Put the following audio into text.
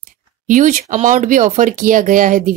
Huge amount भी offer किया गया है।